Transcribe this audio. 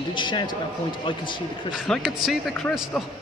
Did shout at that point, I can see the crystal. I could see the crystal.